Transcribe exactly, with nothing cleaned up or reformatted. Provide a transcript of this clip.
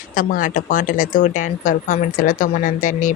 తమ ఆటపాటలతో, డ్యాన్స్ పర్ఫార్మెన్స్లతో మనందరినీ.